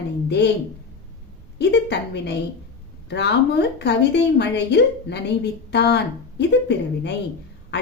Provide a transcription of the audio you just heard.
நனைந்தேன், இது தன்வினை. ராமு கவிதை மழையில் நனைவித்தான், இது பிறவினை.